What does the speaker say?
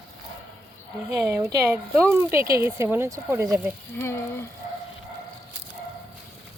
হ্যাঁ, ওইটা একদম পেকে গেছে, মনে হচ্ছে পড়ে যাবে। হ্যাঁ।